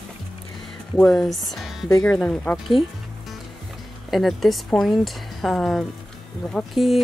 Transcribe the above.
Was bigger than Rocky, and at this point, Rocky